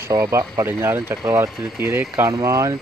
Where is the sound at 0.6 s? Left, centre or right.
Right.